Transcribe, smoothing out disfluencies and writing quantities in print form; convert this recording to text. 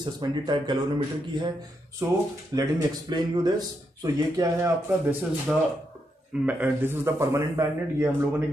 Suspended type galvanometer की है। So let me explain you this. So ये क्या है आपका, this is the permanent magnet. ये हम लोगों ने